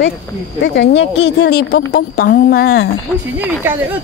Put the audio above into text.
Peb cov nyiaj kij thiaj li poob poob peev mas.